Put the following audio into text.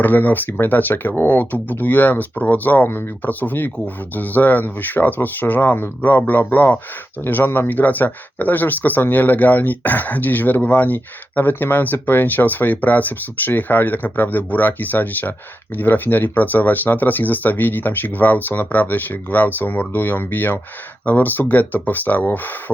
Orlenowskim. Pamiętacie, jak o, tu budujemy, sprowadzamy pracowników, zen, w świat rozszerzamy, bla, bla, bla. To nie żadna migracja. Pamiętacie, że wszystko są nielegalni, gdzieś werbowani, nawet nie mający pojęcia o swojej pracy, przyjechali tak naprawdę buraki sadzić, a mieli w rafinerii pracować. No a teraz ich zostawili, tam się gwałcą, naprawdę się gwałcą, mordują, biją. No po prostu getto powstało.